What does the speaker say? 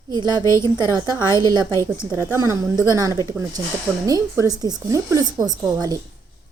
ఇలా వేగిన తర్వాత ఆయిల్ ఇలా పైకి వచ్చిన తర్వాత మనం ముందుగా నానబెట్టుకున్న చింతపండుని పులుసు తీసుకుని పులుసు పోసుకోవాలి.